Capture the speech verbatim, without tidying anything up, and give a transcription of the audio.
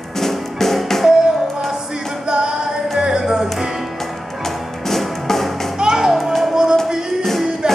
Oh, I see the light and the heat. Oh, I wanna be.